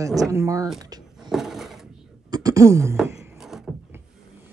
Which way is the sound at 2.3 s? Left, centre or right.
Centre.